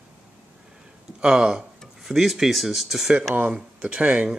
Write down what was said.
For these pieces to fit on the tang,